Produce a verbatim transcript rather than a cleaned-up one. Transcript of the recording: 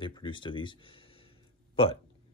They produced of these. But